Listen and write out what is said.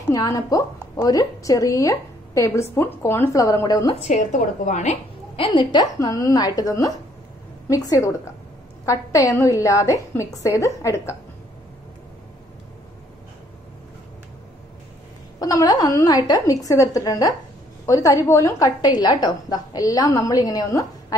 ഞാനപ്പോൾ ഒരു ചെറിയ ടേബിൾ സ്പൂൺ കോൺഫ്ലവറും കൂടെ ഒന്ന് ചേർത്ത് കൊടുക്കുവാണേ. എന്നിട്ട് നന്നായിട്ട് ഇതൊന്ന് മിക്സ് ചെയ്ത് കൊടുക്കാം. കട്ടയൊന്നും ഇല്ലാതെ മിക്സ് ചെയ്ത് എടുക്കാം. അപ്പൊ നമ്മൾ നന്നായിട്ട് മിക്സ് ചെയ്തെടുത്തിട്ടുണ്ട്. ഒരു തരി പോലും കട്ടയില്ല കേട്ടോ. ഇതാ എല്ലാം നമ്മളിങ്ങനെ ഒന്ന്